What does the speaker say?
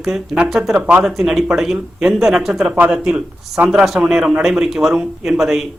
நட்சத்திர பாதத்தின் அடிப்படையில் எந்த நட்சத்திர பாதத்தில் சந்திராஷ்டம நேரம் நடைமுறைக்கு வரும் என்பதை